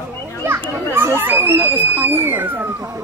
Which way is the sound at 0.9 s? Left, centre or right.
Right.